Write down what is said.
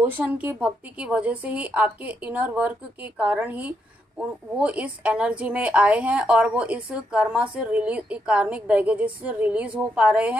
Devotion की भक्ति की वजह से ही, आपके इनर वर्क के कारण ही वो इस एनर्जी में आए हैं और वो इस कर्मा से रिलीज, कार्मिक बैगेजेस से रिलीज हो पा रहे हैं।